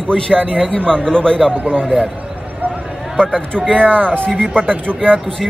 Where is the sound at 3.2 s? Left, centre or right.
Left.